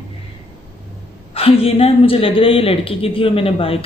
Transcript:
और ये ना मुझे लग रहा है ये लड़की की थी और मैंने बाय।